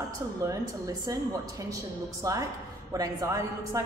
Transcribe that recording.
To learn to listen what tension looks like, what anxiety looks like.